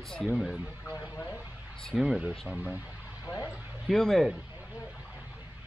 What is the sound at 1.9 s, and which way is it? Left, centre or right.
Speech, centre.